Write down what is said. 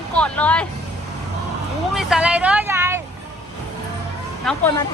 กดเลย อู้มีสไลเดอร์ใหญ่ น้องโปรดมา